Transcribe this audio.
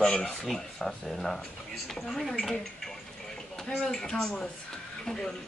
I go to sleep, so I said nah. I remember here. I remember the time was. Hold on.